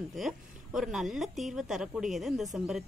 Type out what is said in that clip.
வந்து ஒரு நல்ல தீர்வு தரக்கூடியது இந்த செம்பருத்தி.